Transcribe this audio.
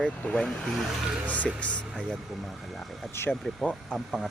26. Ayan po mga kalaki. At syempre po, ang pangatlo